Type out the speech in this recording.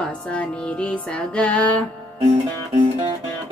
ಸ ನಿ ರಿ ಸ ಗ.